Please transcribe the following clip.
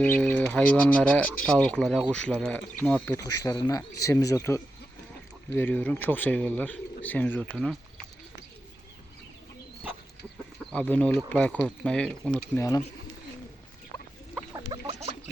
Hayvanlara, tavuklara, kuşlara, muhabbet kuşlarına semizotu veriyorum. Çok seviyorlar semizotunu. Abone olup like atmayı unutmayalım.